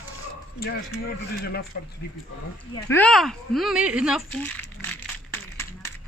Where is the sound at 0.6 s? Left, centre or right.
Left.